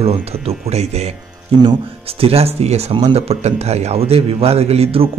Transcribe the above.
ಹೇಳುವಂಥದ್ದು ಕೂಡ ಇದೆ. ಇನ್ನು ಸ್ಥಿರಾಸ್ತಿಗೆ ಸಂಬಂಧಪಟ್ಟಂತಹ ಯಾವುದೇ ವಿವಾದಗಳಿದ್ದರೂ.